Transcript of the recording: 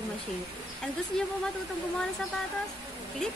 Machine. And gusto niyo po matutong gumawa ng sapatos? Click